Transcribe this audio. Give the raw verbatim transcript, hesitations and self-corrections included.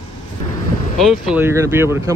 Hopefully you're gonna be able to come.